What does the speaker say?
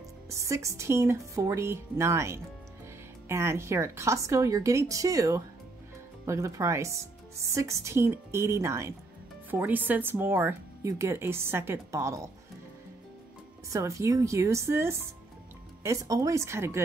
$16.49. And here at Costco, you're getting two. Look at the price, $16.89. 40 cents more, you get a second bottle. So if you use this, it's always kind of good.